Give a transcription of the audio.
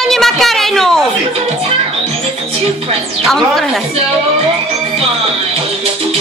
Makarenu! A on strhne.